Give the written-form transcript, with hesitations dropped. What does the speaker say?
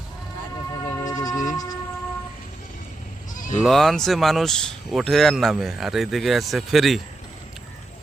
লঞ্চে মানুষ ওঠে আর নামে, আর এইদিকে আছে ফেরি।